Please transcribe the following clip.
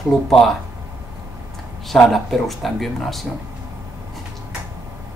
Lupaa saada perustaa gymnasium.